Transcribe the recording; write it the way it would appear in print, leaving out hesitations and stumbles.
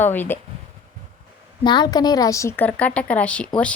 ನಾಲ್ಕನೇ ರಾಶಿ ಕರ್ಕಾಟಕ ರಾಶಿ. ವರ್ಷ.